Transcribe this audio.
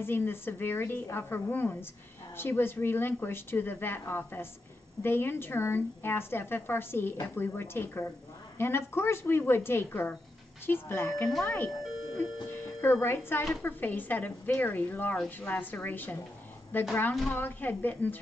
The severity of her wounds, she was relinquished to the vet office. They in turn asked FFRC if we would take her. And of course we would take her. She's black and white. Her right side of her face had a very large laceration. The groundhog had bitten